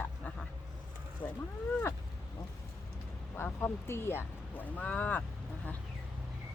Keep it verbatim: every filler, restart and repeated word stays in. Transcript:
นะคะ สวยมากเนาะ วาคอมเตี้ยสวยมากนะคะ